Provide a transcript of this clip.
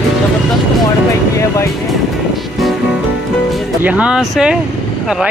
ज़बरदस्त मॉडिफाई किया है भाई ने। यहाँ से।